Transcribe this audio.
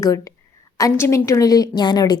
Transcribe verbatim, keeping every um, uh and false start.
Good. അഞ്ച് മിനിറ്റിനുള്ളിൽ ഞാനവിടെ.